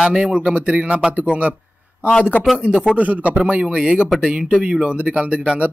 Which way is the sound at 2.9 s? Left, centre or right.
Right.